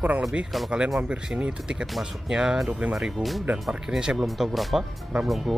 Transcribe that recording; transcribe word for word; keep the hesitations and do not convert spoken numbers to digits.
Kurang lebih kalau kalian mampir sini itu tiket masuknya dua puluh lima ribu dan parkirnya saya belum tahu berapa karena belum keluar.